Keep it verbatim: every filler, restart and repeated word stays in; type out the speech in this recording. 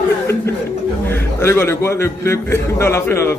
T'as dit quoi, le quoi? Le, le, non, la fin, la fin.